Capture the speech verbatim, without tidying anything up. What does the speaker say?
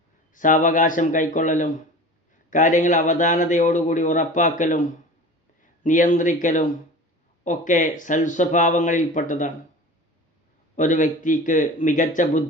സാവകാശം കൈക്കൊള്ളലും കാര്യങ്ങൾ അവധാനതയോടുകൂടി ഉറപ്പാക്കലും നിയന്ത്രിക്കലും ഒക്കെ സൽസ്വഭാവങ്ങളിൽപ്പെട്ടതാണ്. ഒരു വ്യക്തിക്ക് മികച്ച ബുദ്ധി.